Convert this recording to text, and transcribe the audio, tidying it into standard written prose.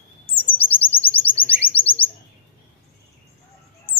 (no speech)